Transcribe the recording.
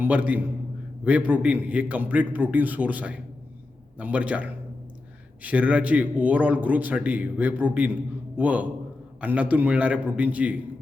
Number 3, whey protein हे complete protein source आहे. Number 4, शरीराची ओव्हरऑल ग्रोथसाठी व्हे प्रोटीन व अन्नातून मिळणाऱ्या प्रोटीनची.